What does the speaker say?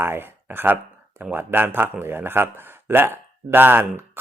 ายนะครับ จังหวัดด้านภาคเหนือนะครับ และด้าน